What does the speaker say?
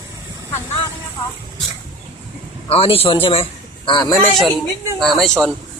หันหน้าได้ไหมคะ อ๋ออันนี้ชนใช่ไหมไม่ชน อีกนิดนึง ไม่ชน